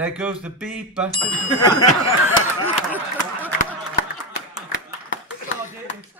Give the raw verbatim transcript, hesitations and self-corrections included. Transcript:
There goes the beeper.